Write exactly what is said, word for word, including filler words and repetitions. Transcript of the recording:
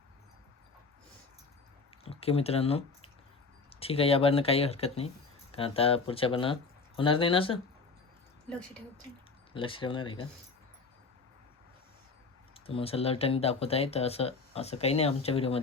Okay मित्रांनो, ठीक आहे, या बारनं काही हरकत नाही, कारण आता पुढच्या बारनं होणार नाही ना असं. लक्ष ठेवत. लक्ष ठेवणार आहे का? तर मग ललटाने दाखवत आहे, तर असं असं काही नाही आमच्या व्हिडिओमध्ये.